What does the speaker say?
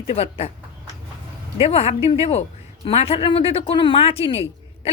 দিতে পারতা। দেবো হাফ ডিম দেবো? মাথাটার মধ্যে তো কোনো মাছই নেই।